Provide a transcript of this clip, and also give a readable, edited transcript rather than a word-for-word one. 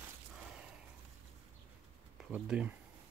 Плоды.